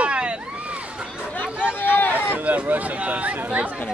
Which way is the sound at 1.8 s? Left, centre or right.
Left.